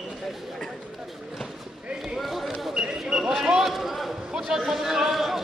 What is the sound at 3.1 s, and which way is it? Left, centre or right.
Basketball bounce, centre.